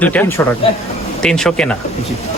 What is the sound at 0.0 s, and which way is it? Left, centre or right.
Speech, centre.